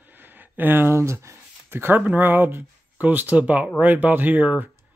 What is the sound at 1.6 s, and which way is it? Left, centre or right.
Speech, right.